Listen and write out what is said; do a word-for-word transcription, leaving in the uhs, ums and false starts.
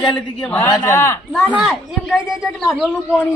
આલી હતી કે મહારાજ આલી? ના ના, એમ કહી દેજે કે નારિયેળનું પાણી.